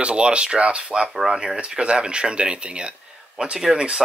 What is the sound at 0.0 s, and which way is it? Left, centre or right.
Speech, right.